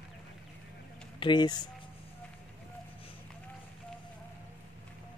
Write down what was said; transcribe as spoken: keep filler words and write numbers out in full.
Trees.